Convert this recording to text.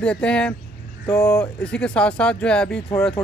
देते हैं। तो इसी के साथ साथ जो है अभी थोड़ा थोड़ा।